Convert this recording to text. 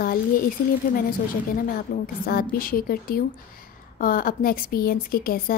लिए, इसीलिए फिर मैंने सोचा कि ना मैं आप लोगों के साथ भी शेयर करती हूँ और अपना एक्सपीरियंस के कैसा।